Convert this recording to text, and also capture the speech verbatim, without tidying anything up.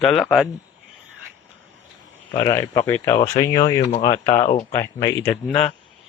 Lalakad para ipakita ko sa inyo yung mga tao kahit may edad na.